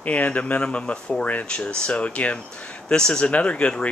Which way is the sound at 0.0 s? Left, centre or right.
Left.